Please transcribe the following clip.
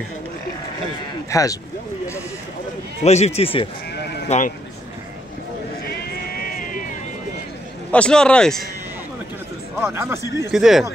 حاجب. الله يجيب تيسير. نعم. اشنو الرئيس؟ نعم سيدي. كي داير؟